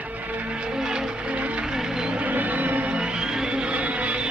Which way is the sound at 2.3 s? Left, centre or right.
Right.